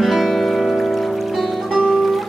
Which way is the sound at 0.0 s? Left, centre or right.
Centre.